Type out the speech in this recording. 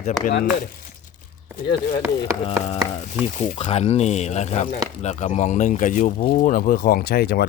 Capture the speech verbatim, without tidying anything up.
จะเป็น เยอะๆนี่ เอ่อที่ขุขันธ์นี่นะครับ แล้วก็หมองหนึงก็อยู่พูนอำเภอคลองชัยจังหวัด